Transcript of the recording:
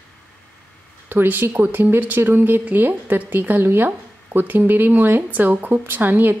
थोडीशी कोथिंबीर चिरून घेतली आहे तर ती घालूया. कोथिंबीरीमुळे चव खूप छान येते.